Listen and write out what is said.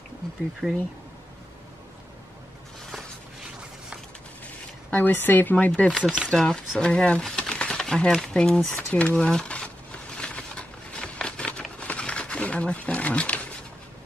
Would be pretty. I always save my bits of stuff, so I have things to, ooh, I left that one.